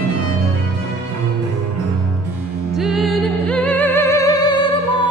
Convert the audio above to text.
Din.